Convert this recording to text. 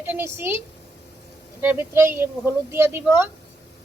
কেটে নিছি, এটার ভিতরে হলুদ দিয়ে দিব।